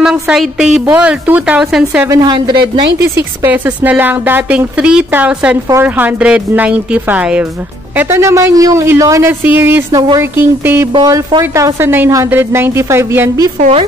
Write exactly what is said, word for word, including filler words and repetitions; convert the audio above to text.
Namang side table, two thousand seven hundred ninety-six pesos na lang, dating three thousand four hundred ninety-five. Ito naman yung Ilona series na working table, four thousand nine hundred ninety-five yan before.